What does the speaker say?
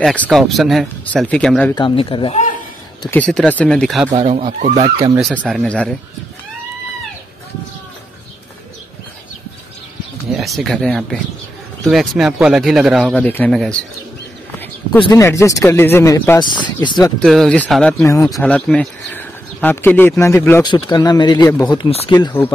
X का option है, selfie camera भी काम नहीं कर रहा है, तो किसी तरह से मैं दिखा पा रहा हूँ आपको बैक कैमरे से सारे नज़ारे। ये ऐसे घर है यहाँ पे, 2x में आपको अलग ही लग रहा होगा देखने में गाइस। कुछ दिन एडजस्ट कर लीजिए, मेरे पास इस वक्त जिस हालात में हूँ उस हालात में आपके लिए इतना भी ब्लॉग शूट करना मेरे लिए बहुत मुश्किल हो।